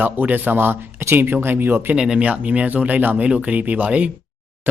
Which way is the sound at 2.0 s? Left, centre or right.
Centre.